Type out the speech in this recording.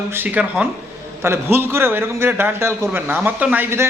শিকার হন, তাহলে ভুল করেও এরকম করে ডায়াল টায়াল করবেন না। আমার তো নাই বিধায়।